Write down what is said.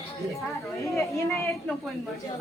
સારો, એને એટલું કોઈ મળે.